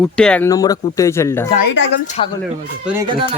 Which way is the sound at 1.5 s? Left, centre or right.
Left.